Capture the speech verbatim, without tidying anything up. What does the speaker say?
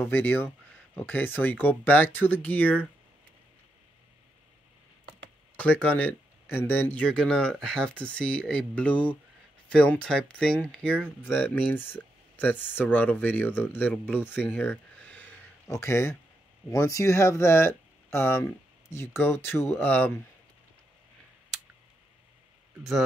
Video. Okay, so you go back to the gear, click on it, and then you're gonna have to see a blue film type thing here. That means that's Serato Video, the little blue thing here. Okay, once you have that, um, you go to um, the